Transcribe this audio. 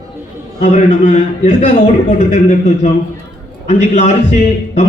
அவரை நம்ம எதுக்காக ஓட்டு போட்டு தேர்ந்தெடுத்து வச்சோம்? 5 கிலோ அரிசி.